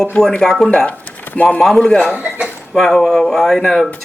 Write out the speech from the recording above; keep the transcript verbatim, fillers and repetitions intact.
పప్పు అని కాకుండా మా మామూలుగా వా- వా- ఆయన.